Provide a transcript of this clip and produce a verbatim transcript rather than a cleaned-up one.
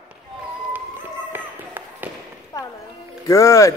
Good.